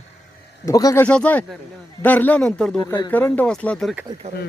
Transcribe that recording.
धोका कशाचा आहे? धरल्यानंतर धोका आहे. करंट बसला तर काय करायचं?